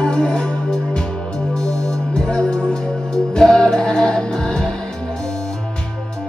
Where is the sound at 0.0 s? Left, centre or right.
Centre.